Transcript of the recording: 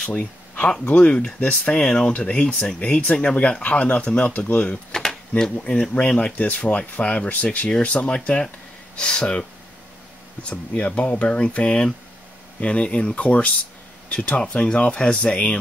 Actually hot glued this fan onto the heatsink. The heatsink never got hot enough to melt the glue, and it ran like this for like 5 or 6 years, something like that. So it's a ball bearing fan, and it, of course, to top things off, has the